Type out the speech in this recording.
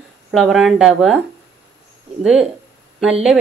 ഫ്ലവറാണ് ഉണ്ടാവുക. ഇത് നല്ല